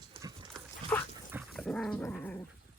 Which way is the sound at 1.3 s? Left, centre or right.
Centre.